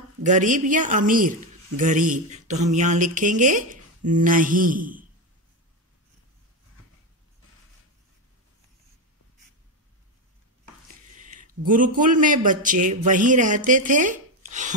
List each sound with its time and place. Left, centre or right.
0.2 s speech: right
11.1 s a man's voice: right